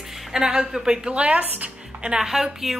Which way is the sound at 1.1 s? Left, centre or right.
Right.